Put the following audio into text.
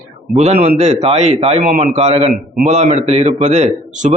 புதன் வந்து தாய்மாமன் காரகன் 9ஆம் இடத்தில் இருப்பது சுப.